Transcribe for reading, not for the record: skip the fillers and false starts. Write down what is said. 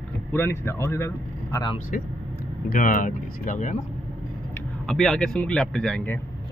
पूरा नहीं सीधा, और सीधा आराम से, गाड़ी सीधा हो गया ना। अभी आगे से हम लोग लेफ्ट जाएंगे।